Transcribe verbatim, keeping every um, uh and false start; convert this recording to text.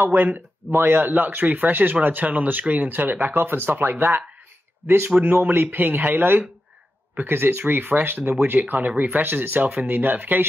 When my uh, Lux refreshes, when I turn on the screen and turn it back off and stuff like that, this would normally ping Halo because it's refreshed and the widget kind of refreshes itself in the notification.